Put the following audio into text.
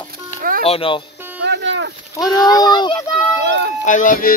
Oh no. Oh no. Oh no. I love you.